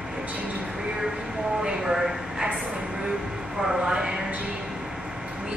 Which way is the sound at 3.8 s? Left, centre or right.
Centre.